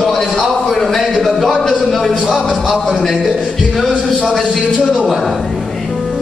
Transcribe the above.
God as Alpha and Omega, but God doesn't know himself as Alpha and Omega. He knows himself as the Eternal One.